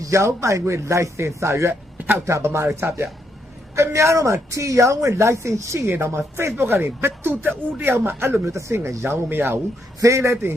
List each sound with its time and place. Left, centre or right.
0.0 s a man's voice: right
9.3 s speech: right
10.0 s a man's voice: right